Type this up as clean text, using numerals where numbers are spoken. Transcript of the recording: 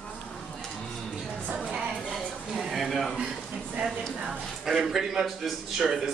That's okay, that's okay. And I'm pretty much sure this.